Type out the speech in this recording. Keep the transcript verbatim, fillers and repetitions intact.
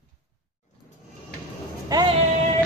Hey!